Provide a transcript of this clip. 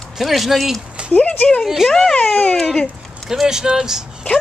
Come here, Snuggie. You're doing good. Come here, Snugs. Come